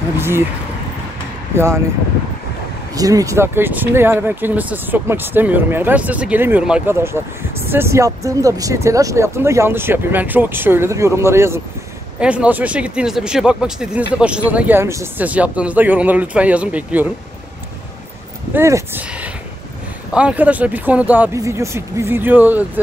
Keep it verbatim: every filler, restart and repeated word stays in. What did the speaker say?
Bizi yani yirmi iki dakika içinde yani ben kendimi strese sokmak istemiyorum yani. Ben strese gelemiyorum arkadaşlar. Stres yaptığımda, bir şey telaşla yaptığımda yanlış yapıyorum. Yani çoğu kişi öyledir, yorumlara yazın. En son alışverişe gittiğinizde, bir şey bakmak istediğinizde başınıza ne gelmişti stres yaptığınızda, yorumlara lütfen yazın, bekliyorum. Evet. Arkadaşlar bir konu daha, bir video, bir video.